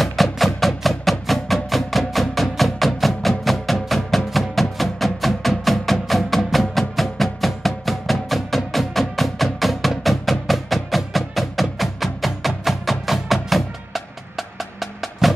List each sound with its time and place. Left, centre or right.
0.0 s music: centre